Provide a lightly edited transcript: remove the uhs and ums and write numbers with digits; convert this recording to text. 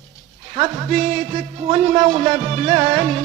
حبيتك والمولى بلاني.